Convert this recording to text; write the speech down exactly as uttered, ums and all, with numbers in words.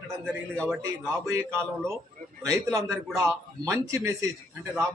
జరిగింది కాబట్టి రాబోయే కాలంలో రైతులందరికీ కూడా మంచి మెసేజ్ అంటే రాబోయే.